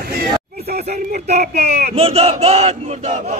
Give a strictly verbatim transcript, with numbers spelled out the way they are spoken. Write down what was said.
प्रशासन मुर्दाबाद मुर्दाबाद मुर्दाबाद।